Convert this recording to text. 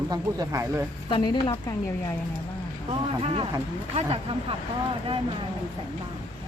ทางผู้เสียหายเลย ตอนนี้ได้รับการเยียวยายังไงบ้างคะ ก็ หันทางนี้หันทางนี้ ถ้าจากทางผับก็ได้มา100,000 บาท